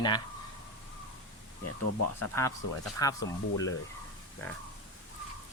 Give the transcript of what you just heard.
นะ เนี่ยตัวเบาะสภาพสวยสภาพสมบูรณ์เลยนะ